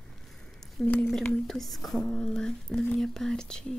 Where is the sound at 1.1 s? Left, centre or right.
Centre.